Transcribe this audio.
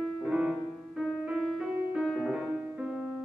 (no speech)